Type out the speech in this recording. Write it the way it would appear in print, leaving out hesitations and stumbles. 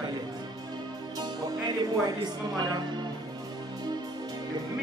Yet. But any boy this my mother, the